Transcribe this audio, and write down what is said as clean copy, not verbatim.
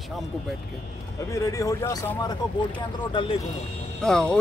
शाम को बैठ के। अभी रेडी हो जाओ, सामान रखो बोट के अंदर और डल लेक घूमो। हाँ।